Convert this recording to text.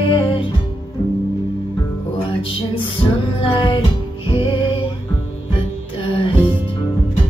Watching sunlight hit the dust.